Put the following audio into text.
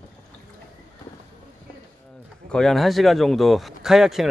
거의 한 1시간 정도 카야킹을.